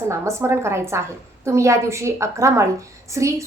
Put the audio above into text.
नामस्मरण करायचं आहे. तुम्ही या दिवशी 11 माळी श्री.